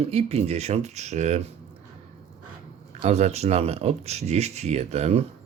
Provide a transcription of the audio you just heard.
I 53. A zaczynamy od 31.